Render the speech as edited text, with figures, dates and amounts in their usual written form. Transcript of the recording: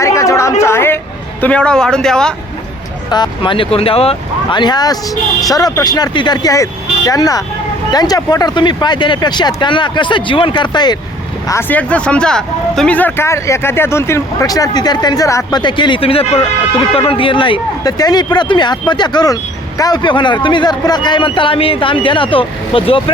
कार्यकाळ जेवढा आमचा आहे तुम्ही एवढा वाढून द्यावा, मान्य करून द्यावं. आणि ह्या सर्व प्रश्नार्थी विद्यार्थी आहेत त्यांना त्यांच्या पोटावर तुम्ही पाय देण्यापेक्षा त्यांना कसं जीवन करता येईल असं एक जर समजा तुम्ही जर काय एखाद्या दोन तीन प्रश्नार्थी विद्यार्थ्यांनी जर आत्महत्या केली, तुम्ही परमनंट गेले नाही तर त्यांनी पुन्हा तुम्ही आत्महत्या करून काय उपयोग होणार आहे? तुम्ही जर पुन्हा काय म्हणताल आम्ही देणार तो मग जोपर्यंत.